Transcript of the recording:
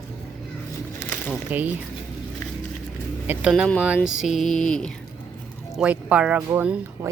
Okay. Ito naman si White Paragon.